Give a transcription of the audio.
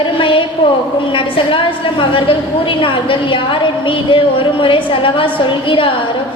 வறுமையை போக்கும். நபி ஸல்லல்லாஹு அலைஹி வஸல்லம் அவர்கள் கூறினார்கள், யார் என் மீது ஒரு முறை ஸலவாத் சொல்கிறாரோ.